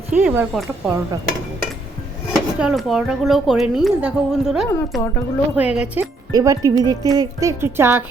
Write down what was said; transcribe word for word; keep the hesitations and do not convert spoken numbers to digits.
এবার কটা পরোটা করবো। চলো পরোটাগুলোও করে নিই। দেখো বন্ধুরা, আমার পরোটাগুলোও হয়ে গেছে। এবার টিভি দেখতে দেখতে একটু চা।